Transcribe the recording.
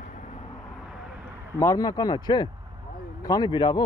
Մարմնական է, չէ՞։ Քանի վիրավոր։